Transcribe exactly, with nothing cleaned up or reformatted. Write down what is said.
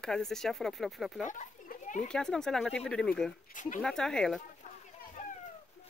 Because it's just full up, full up, full up, full up. Me can't sit down so long, not even do the miggle. Not a hell.